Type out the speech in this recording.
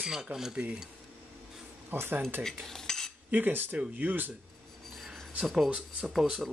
It's not going to be authentic. You can still use it, supposedly.